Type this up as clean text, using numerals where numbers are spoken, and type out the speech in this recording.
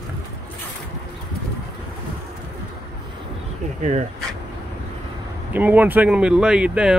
See here. Give me 1 second, let me lay you down.